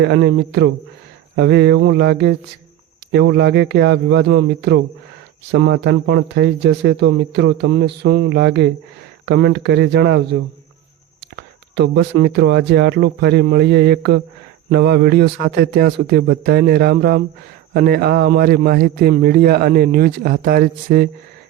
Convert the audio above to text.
અને મિત્રો, હવે એવું લાગે કે આ વિવાદમાં મિત્રો સમાધાન પણ થઈ જશે. તો મિત્રો, તમને શું લાગે કમેન્ટ કરી જણાવજો. તો બસ મિત્રો, આજે આટલું. ફરી મળીએ એક નવા વિડીયો સાથે, ત્યાં સુધી બધાને રામ રામ. અને આ અમારી માહિતી મીડિયા અને ન્યૂઝ આધારિત છે.